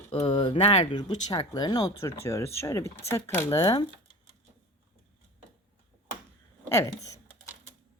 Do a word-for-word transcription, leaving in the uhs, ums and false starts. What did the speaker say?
e, nervür bıçaklarını oturtuyoruz. Şöyle bir takalım. Evet.